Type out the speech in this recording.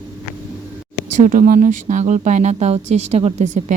ছোট মানুষ নাগল পায় না, তাও চেষ্টা করতেছে।